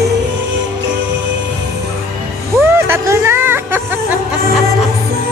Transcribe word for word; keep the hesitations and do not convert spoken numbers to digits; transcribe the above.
Woo! Tatlo na!